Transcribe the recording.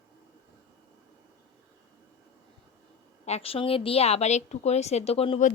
একসঙ্গে দিয়ে আবার একটু করে সেদ্ধ করে নেবো।